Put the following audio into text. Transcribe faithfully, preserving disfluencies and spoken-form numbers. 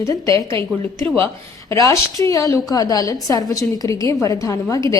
ಕೈಗೊಳ್ಳುತ್ತಿರುವ ರಾಷ್ಟ್ರೀಯ ಲೋಕ ಅದಾಲತ್ ಸಾರ್ವಜನಿಕರಿಗೆ ವರದಾನವಾಗಿದೆ.